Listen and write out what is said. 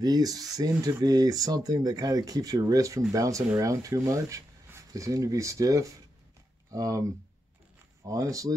These seem to be something that kind of keeps your wrist from bouncing around too much. They seem to be stiff. Honestly,